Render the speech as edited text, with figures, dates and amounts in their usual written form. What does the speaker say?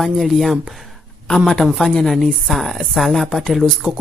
Liam ama atamfanya nani Salah apate loss.